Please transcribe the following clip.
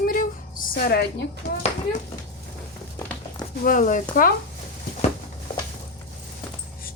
Розмірів, середніх розмірів, велика.